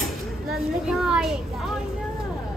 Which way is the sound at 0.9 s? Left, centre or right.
Centre.